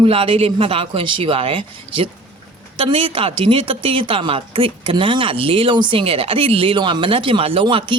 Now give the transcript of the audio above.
မူလာလေးလေးမှတ်သားခွင့်ရှိပါတယ်။တနေ့တာဒီနေ့တသေးတာမှာဂဏန်းက၄လုံးဆင်းခဲ့တယ်အဲ့ဒီ၄လုံးကမနက်ဖြန်မှာလုံးဝကီ။